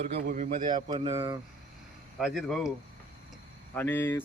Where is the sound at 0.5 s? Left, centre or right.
Centre.